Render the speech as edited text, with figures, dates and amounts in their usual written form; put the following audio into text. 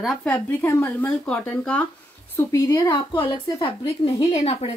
Fabric है मलमल cotton का, सुपीरियर, आपको अलग से फैब्रिक नहीं लेना पड़ेगा।